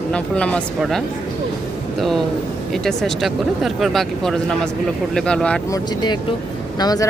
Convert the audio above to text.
নফল নামাজ পড়া। তো এটা চেষ্টা করে তারপর বাকি ফরজ নামাজগুলো পড়লে ভালো। আর মসজিদে একটু নামাজের।